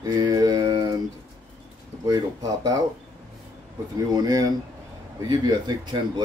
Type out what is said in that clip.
And the blade will pop out. Put the new one in. They give you, I think, 10 blades.